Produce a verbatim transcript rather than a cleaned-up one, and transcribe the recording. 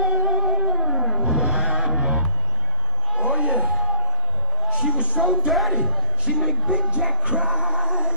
Oh, yeah. She was so dirty, she made Big Jack cry.